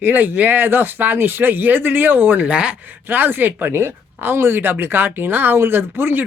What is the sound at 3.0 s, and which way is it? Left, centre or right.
Speech, right.